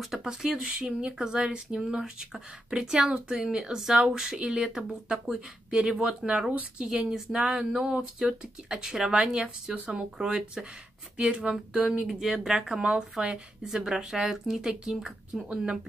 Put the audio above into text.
Что последующие мне казались немножечко притянутыми за уши, или это был такой перевод на русский, я не знаю, но все-таки очарование все само кроется в первом томе, где Драко Малфоя изображают не таким, каким он нам.